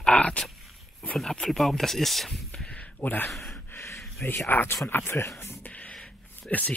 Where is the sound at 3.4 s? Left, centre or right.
Left.